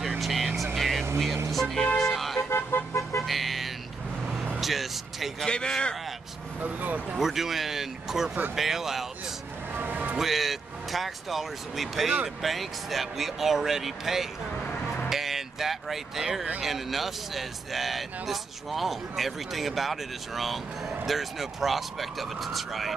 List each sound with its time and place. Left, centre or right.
0.2 s vehicle: centre
1.5 s speech: centre
2.0 s music: centre
2.5 s vehicle: left
3.0 s music: left
3.3 s a sound: centre
4.6 s vehicle: centre
5.4 s speech: centre
6.6 s speech: right
7.2 s speech: centre
9.8 s music: right
10.1 s speech: centre
15.0 s vehicle: centre
16.6 s speech: centre